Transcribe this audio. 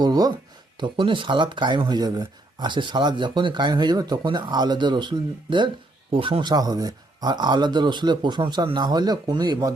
করব, তখনই সালাত কায়েম হয়ে যাবে। আর সে সালাত যখনই কায়েম হয়ে যাবে তখনই আওলাদে রসুলদের প্রশংসা হবে। আর আওলাদে রসুলের প্রশংসা না হলে কোনো ইবাদত।